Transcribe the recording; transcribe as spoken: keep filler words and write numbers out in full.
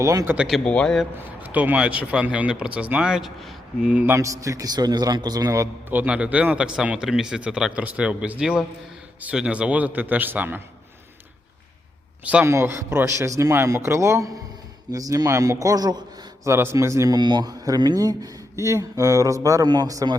Поломка, таке буває. Хто має шифенги, вони про це знають. Нам тільки сьогодні зранку дзвонила одна людина, так само три місяці трактор стояв без діла. Сьогодні завозити те ж саме. Саме проще: знімаємо крило, знімаємо кожух. Зараз ми знімемо ремені і е, розберемо саме.